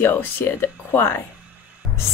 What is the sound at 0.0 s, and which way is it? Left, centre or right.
Speech, left.